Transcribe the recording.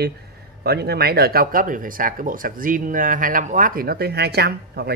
Có những cái máy đời cao cấp thì phải sạc cái bộ sạc zin 25W thì nó tới 200 hoặc là.